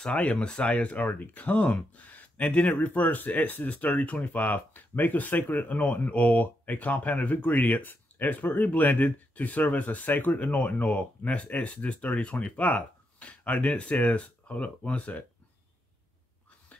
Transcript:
Messiah's already come. And then it refers to Exodus 30:25, make a sacred anointing oil, a compound of ingredients expertly blended to serve as a sacred anointing oil. And that's Exodus 30:25. All right, then it says, hold up one sec.